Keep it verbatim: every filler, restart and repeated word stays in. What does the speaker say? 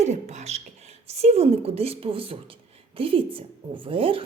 Черепашки. Всі вони кудись повзуть. Дивіться, уверх.